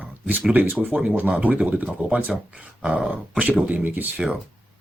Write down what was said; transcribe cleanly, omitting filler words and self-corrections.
Людей у військовій формі можна дурити, водити навколо пальця, прищеплювати їм якісь.